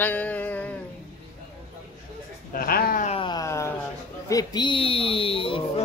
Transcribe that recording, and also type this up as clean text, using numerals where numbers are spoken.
Ah, Pepi.